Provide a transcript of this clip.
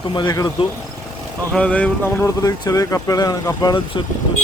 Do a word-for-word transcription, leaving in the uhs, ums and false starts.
മര്യാദ എടുത്തു. നമുക്ക് നമ്മുടെ ഇവിടുത്തെ ഒരു ചെറിയ കപ്പേളയാണ്. കപ്പേള.